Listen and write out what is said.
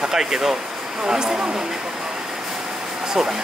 高いけど、まあ、お店だもんね、ここ。そうだね。